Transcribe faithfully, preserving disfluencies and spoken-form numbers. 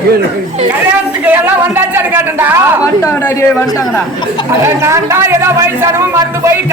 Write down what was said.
கல்யாணத்துக்கு எல்லாம் வந்தாச்சான்னு கேட்டேன்டா. வந்துட்டாங்கடா, டேய், வந்துட்டாங்கடா. அட, நான் தான் ஏதோ வயசானவன் மறந்து போய்.